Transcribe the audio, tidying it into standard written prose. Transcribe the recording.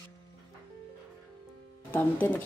Tam tæ.